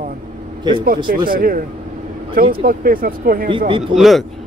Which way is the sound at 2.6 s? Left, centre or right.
Right.